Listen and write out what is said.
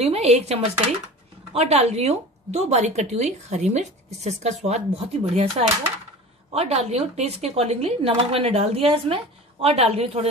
मैं 1 चम्मच करीब और डाल रही हूँ 2 बारीक कटी हुई हरी मिर्च, इससे इसका स्वाद बहुत ही बढ़िया सा आएगा। और डाल रही हूँ टेस्ट के अकॉर्डिंगली नमक मैंने डाल दिया है इसमें। और डाल रही हूँ थोड़े।